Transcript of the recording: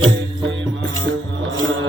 माता.